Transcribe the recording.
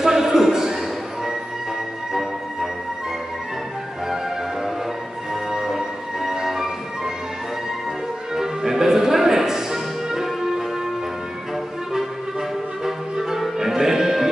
Try the flute. And there's the clarinets. And then we